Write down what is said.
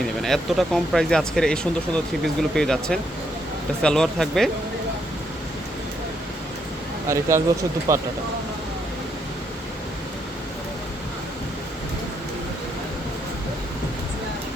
নেবেন। এতটা কম প্রাইসে আজকের এই সুন্দর সুন্দর থ্রি পিসগুলো পেয়ে যাচ্ছেন। এটা সালোয়ার থাকবে, আর এটা আসবে হচ্ছে দুপাট্টাটা।